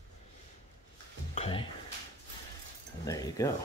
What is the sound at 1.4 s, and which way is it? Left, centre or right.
Speech, left.